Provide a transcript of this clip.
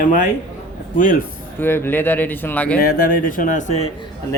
MI 12। 12 leather addition লাগে। Leather addition আছে।